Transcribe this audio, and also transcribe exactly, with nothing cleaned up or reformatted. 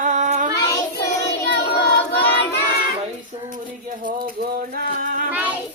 ಮೈಸೂರಿಗೆ ಹೋಗೋಣ. ಮೈಸೂರಿಗೆ ಹೋಗೋಣ.